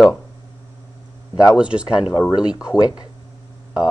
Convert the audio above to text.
So that was just kind of a really quick